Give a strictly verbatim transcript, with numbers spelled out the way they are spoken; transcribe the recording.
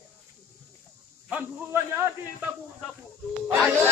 Bantu banyagi bakuza kuno.